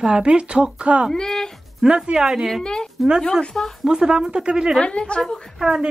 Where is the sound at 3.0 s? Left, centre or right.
Centre.